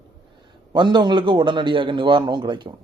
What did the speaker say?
வந்தவங்களுக்கு உடனடியாக நிவாரணமும் கிடைக்கும்.